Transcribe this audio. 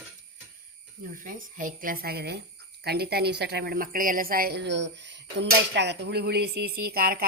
ನೋಡಿ friends, high class ಆಗಿದೆ. ಖಂಡಿತ ನೀವು ಸಹ ಟ್ರೈ ಮಾಡಿ. ಮಕ್ಕಳಿಗೆಲ್ಲ ಸಹ ಇದು ತುಂಬ ಇಷ್ಟ ಆಗುತ್ತೆ. ಹುಳಿ ಹುಳಿ, ಸಿಹಿ ಸಿಹಿ, ಖಾರ ಖಾರ.